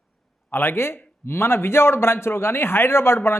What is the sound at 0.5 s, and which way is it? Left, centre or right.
A man's voice, left.